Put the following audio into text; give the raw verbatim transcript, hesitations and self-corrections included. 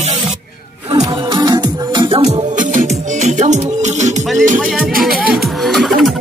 Baliw kaya.